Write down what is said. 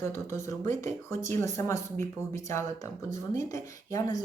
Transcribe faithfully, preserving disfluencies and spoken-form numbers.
То-то, то зробити. Хотіла, сама собі пообіцяла там подзвонити, я не.